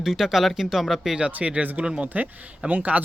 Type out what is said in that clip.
দুইটা কালার কিন্তু আমরা পেয়ে যাচ্ছি এই ড্রেসগুলোর মধ্যে এবং কাজ।